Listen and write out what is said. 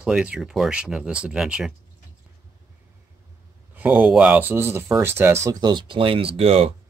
Playthrough portion of this adventure. Oh wow, so this is the first test. Look at those planes go.